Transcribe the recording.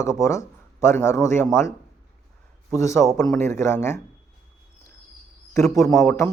பார்க்க போகிறோம். பாருங்கள், அருணோதயா மால் புதுசாக ஓப்பன் பண்ணியிருக்கிறாங்க. திருப்பூர் மாவட்டம்.